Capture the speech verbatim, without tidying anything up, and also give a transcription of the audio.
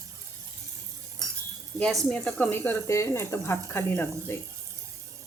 Gas मी आता कमी करते, नाही तर भात खाली लागून जाईल.